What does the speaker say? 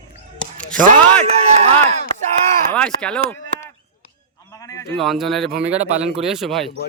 Shot! সাবাস, সাবাস, খেলো। তুমি অঞ্জনের ভূমিকাটা পালন করে এসো ভাই।